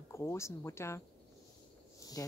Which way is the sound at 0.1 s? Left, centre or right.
Centre.